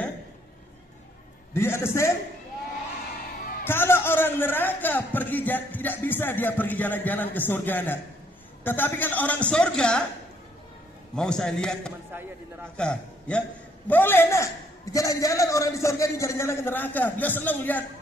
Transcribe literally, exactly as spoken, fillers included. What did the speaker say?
Do you understand? Kalau orang neraka pergi, tidak bisa dia pergi jalan-jalan ke surga, nak. Tetapi kalau orang surga, mau saya lihat teman saya di neraka, ya, boleh, nak. Jalan-jalan orang di surga di jalan-jalan ke neraka. Dia senang lihat.